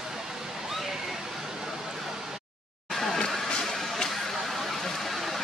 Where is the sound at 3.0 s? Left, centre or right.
Centre.